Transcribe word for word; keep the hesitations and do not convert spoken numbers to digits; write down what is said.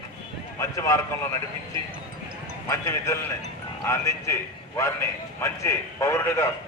మంచి మార్గంలో నడిపించి, మంచి విద్యల్ని అందించి, వారిని మంచి పౌరుడిగా.